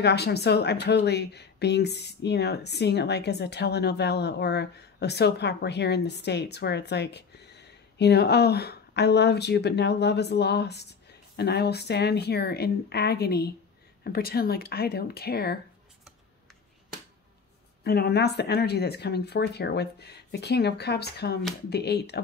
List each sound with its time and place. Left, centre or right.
0.0 s speech: left
17.8 s speech: left